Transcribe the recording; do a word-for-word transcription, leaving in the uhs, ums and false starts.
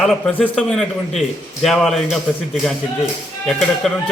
చాలా ప్రశస్తమైనటువంటి దేవాలయంగా ప్రసిద్ధిగాంచింది. ఎక్కడెక్కడ నుంచి.